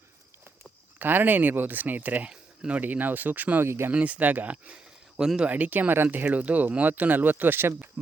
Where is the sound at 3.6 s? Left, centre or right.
Right.